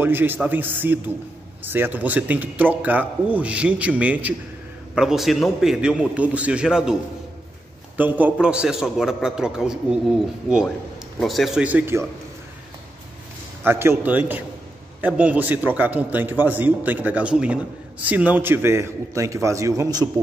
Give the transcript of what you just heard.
Óleo já está vencido, certo? Você tem que trocar urgentemente para você não perder o motor do seu gerador. Então, qual o processo agora para trocar o óleo? O processo é esse aqui, ó. Aqui é o tanque. É bom você trocar com o tanque vazio, o tanque da gasolina. Se não tiver o tanque vazio, vamos supor